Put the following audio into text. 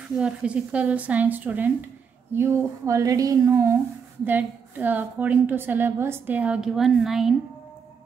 You are physical science student, you already know that according to syllabus they have given 9.